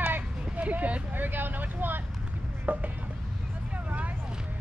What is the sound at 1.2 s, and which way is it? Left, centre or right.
Speech, right.